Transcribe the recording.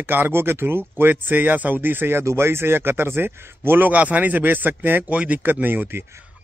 Cargo के through Kuwait से या सऊदी से या दुबई से या कतर से वो लोग आसानी से भेज सकते हैं, कोई दिक्कत नहीं होती।